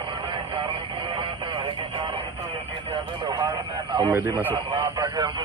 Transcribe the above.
Om Edi masuk.